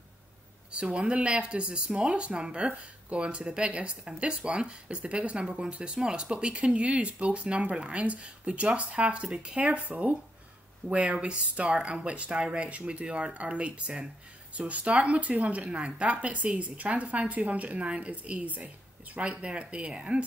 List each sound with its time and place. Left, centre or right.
0.7 s speech: right